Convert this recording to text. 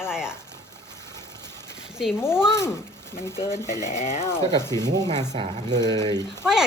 อะไรอ่ะ สีม่วง มันเกินไปแล้ว เท่ากับสีม่วงมาสามเลย พ่ออยาก